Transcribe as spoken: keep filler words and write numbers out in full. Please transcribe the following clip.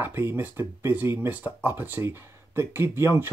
Happy, Mister Busy, Mister Uppity, that give young